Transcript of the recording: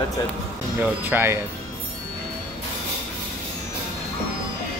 That's it. Go try it.